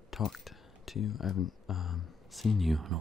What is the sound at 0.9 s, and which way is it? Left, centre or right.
Speech, left.